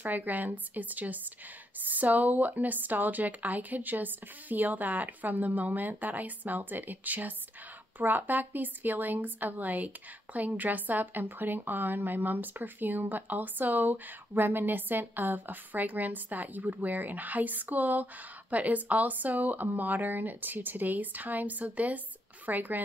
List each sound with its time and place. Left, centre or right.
0.0 s a woman's voice: right